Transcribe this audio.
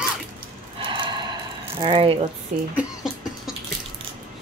All right, let's see.